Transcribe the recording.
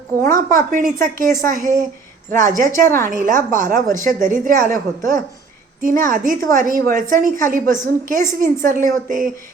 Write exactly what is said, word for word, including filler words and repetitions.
कोणा पापिणीचा केस आहे? राजाच्या राणीला बारा वर्ष दरिद्र्य आलं होतं. तिनं आदितवारी वळचणीखाली बसून केस विंचरले होते.